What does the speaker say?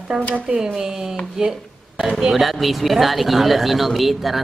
තව ගතේ මේ ගිය ගොඩක් විශ්වවිද්‍යාලේ ගිහිල්ලා තියෙනවා මේ තරම්.